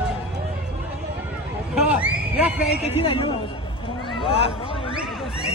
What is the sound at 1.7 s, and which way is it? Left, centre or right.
Speech, centre.